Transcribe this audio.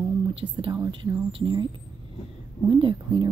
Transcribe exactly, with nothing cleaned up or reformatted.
Which is the Dollar General generic window cleaner.